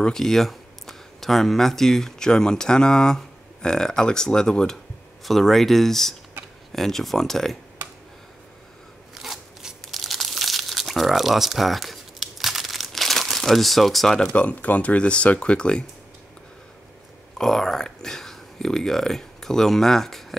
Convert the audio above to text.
Rookie here. Tyrann Mathieu, Joe Montana, Alex Leatherwood for the Raiders, and Javonte. All right, last pack. I'm just so excited I've gone through this so quickly. All right, here we go. Khalil Mack,